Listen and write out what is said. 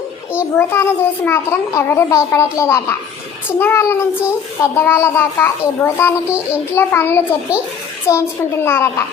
ఈ భూతాన్ని చూసి మాత్రం ఎవరూ భయపడట్లేదట. చిన్నవాళ్ళ నుంచి పెద్దవాళ్ళ దాకా ఈ భూతానికి ఇంట్లో పనులు చెప్పి చేయించుకుంటున్నారట.